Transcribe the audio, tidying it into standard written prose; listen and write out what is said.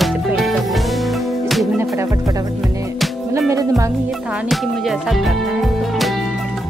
से पेंट कर लूँगी, इसलिए मैंने फटाफट फटाफट मैंने मतलब मेरे दिमाग में ये था नहीं कि मुझे ऐसा करना है। तो।